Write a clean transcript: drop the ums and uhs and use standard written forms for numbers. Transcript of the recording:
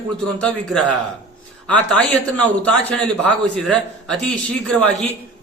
ಕುಳಿತಿರುವಂತಹ ವಿಗ್ರಹ. ಆ ತಾಯಿ ಹತ್ರ ನಾವು ವೃತಾಚರಣೆಯಲ್ಲಿ ಭಾಗವಹಿಸಿದ್ರೆ ಅತಿ ಶೀಘ್ರವಾಗಿ.